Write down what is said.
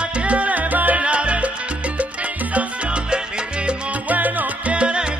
Quiere bailar, mi ritmo bueno quiere.